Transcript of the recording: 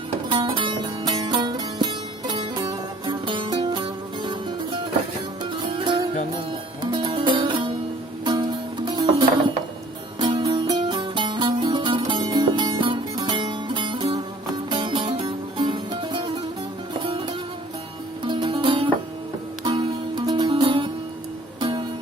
Yandan.